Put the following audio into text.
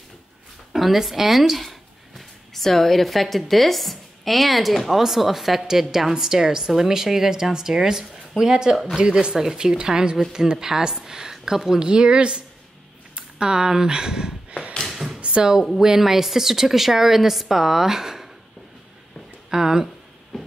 On this end. So it affected this, and it also affected downstairs. So let me show you guys downstairs. We had to do this like a few times within the past couple years. So when my sister took a shower in the spa,